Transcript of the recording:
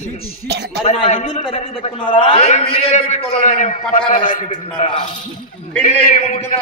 మరి మా హిందువుల పేరు ఎందుకు పెట్టుకున్నారా? మీరే పెట్టుకోవాలని పట్టా రాసి పెట్టున్నారా? పెళ్ళై 3 దినాలు.